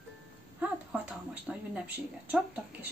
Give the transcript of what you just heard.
Hát hatalmas nagy ünnepséget csaptak, és